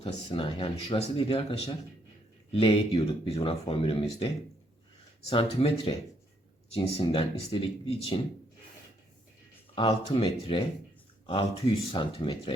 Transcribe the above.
Noktasına, yani şurası değil arkadaşlar. L diyorduk biz buna formülümüzde. Santimetre cinsinden istedikleri için 6 metre 600 santimetre.